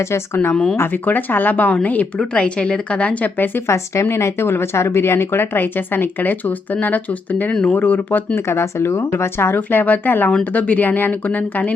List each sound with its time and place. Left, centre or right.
0.5 s speech: centre
0.8 s speech: left
4.0 s speech: left
8.4 s speech: left
9.6 s speech: left